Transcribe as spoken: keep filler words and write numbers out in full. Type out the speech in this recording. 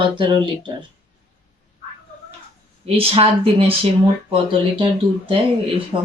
সতেরো লিটার। এই সাত দিনে সে মোট কত লিটার দুধ দেয় এই।